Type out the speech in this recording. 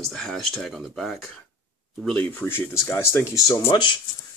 There's the hashtag on the back. Really appreciate this, guys. Thank you so much.